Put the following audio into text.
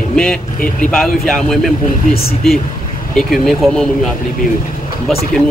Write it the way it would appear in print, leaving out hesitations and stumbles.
Men li pa revyen a mwen menm pou m deside e ke men kòman moun yo ap libere. M panse ke nou.